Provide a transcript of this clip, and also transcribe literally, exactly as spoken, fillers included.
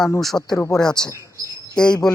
আনহু সত্যের উপরে আছে। এই বলে।